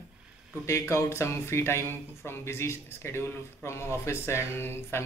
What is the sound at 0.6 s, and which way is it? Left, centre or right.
Speech, left.